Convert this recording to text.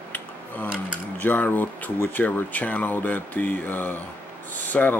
gyro to whichever channel that the satellite.